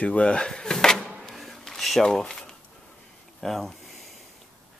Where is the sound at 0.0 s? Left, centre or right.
Centre.